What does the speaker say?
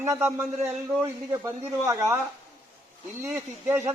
ಅಣ್ಣ ತಮ್ಮಂದ್ರೆ ಎಲ್ಲರೂ ಇಲ್ಲಿಗೆ ಬಂದಿರುವಾಗ ಇಲ್ಲಿ ಸಿದ್ದೇಶ.